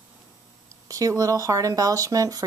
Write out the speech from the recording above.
Cute little heart embellishment for